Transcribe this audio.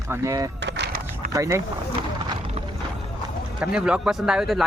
અને કંઈ નહીં, તમને બ્લોગ પસંદ આવ્યો તો.